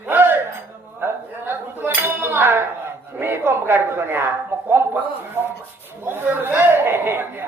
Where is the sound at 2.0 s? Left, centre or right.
Right.